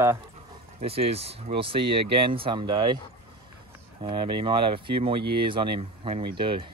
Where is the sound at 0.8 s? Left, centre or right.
Centre.